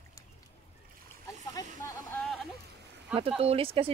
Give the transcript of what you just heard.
Ang sakit na, ano? Matutulis kasi.